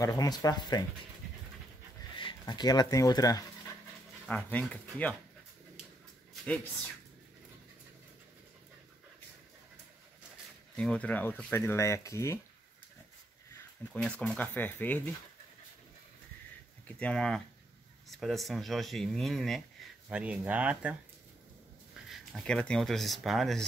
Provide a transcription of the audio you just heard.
Agora vamos pra frente. Aqui ela tem outra avenca aqui, ó. Eipsiu. Tem outro pé de lé aqui. A gente conhece como café verde. Aqui tem uma espada São Jorge Mini, né? Variegata. Aqui ela tem outras espadas.